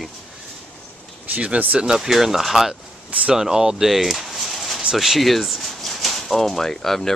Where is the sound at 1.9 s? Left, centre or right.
Centre.